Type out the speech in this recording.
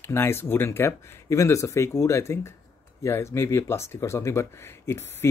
Nice wooden cap, even though it's a fake wood, I think. Yeah, it's maybe a plastic or something, but it